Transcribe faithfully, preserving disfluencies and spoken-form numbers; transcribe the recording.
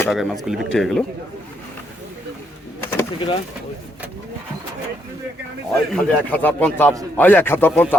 টাকায় মাছগুলি বিক্রি হয়ে গেল। ওই খালি এক হাজার পঞ্চাশ, ওই এক হাজার পঞ্চাশ।